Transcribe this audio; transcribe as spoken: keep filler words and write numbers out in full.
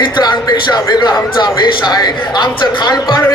इतरांपेक्षा वेगळा आमचा वेश आहे, आमचं खानपान.